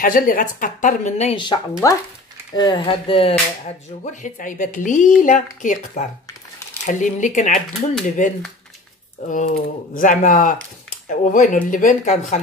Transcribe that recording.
حاجة اللي غتقطر منا ان شاء الله. هاد ال yogourt حيت عيبات ليلة كيقطر، بحال ملي كنعدلوا اللبن زعما وبينو اللبن كنخلي.